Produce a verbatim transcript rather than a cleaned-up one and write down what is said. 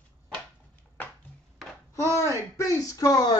All right, base card.